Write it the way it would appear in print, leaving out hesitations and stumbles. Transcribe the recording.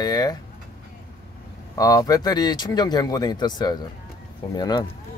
예. 아, 배터리 충전 경고등이 떴어요. 저. 보면은.